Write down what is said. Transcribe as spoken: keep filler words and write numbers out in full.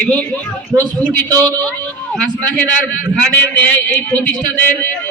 এবং প্রস্ফুটিত হাসনাহেনার ঘ্রাণের ন্যায় এই প্রতিষ্ঠানের।